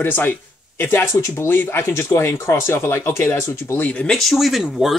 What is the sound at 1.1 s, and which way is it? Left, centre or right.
Speech, left.